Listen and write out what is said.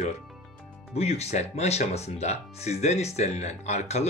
Bu yükseltme aşamasında sizden istenilen arkalı